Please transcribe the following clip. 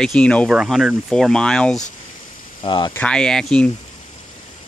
Hiking over 104 miles, kayaking.